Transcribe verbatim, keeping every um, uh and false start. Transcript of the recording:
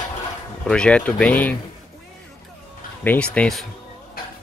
Um projeto bem, bem extenso.